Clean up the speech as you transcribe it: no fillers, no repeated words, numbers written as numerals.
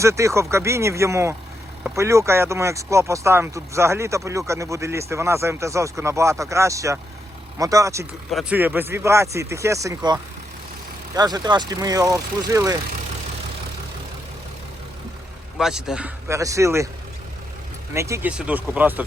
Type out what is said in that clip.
Дуже тихо в кабіні в йому. Пилюка, я думаю, як скло поставимо, тут взагалі то пилюка не буде лізти, вона за МТЗовську набагато краща. Моторчик працює без вібрацій, тихесенько. Я вже трошки ми його обслужили. Бачите, перешили не тільки сідушку, просто.